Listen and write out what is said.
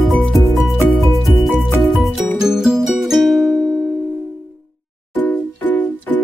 (no speech)